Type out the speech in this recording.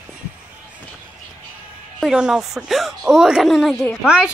We don't know for. Oh, I got an idea. All right.